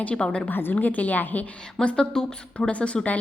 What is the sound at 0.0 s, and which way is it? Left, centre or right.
Speech, centre.